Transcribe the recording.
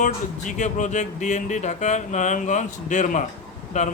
GK project DND Dhaka Narayanganj Derma.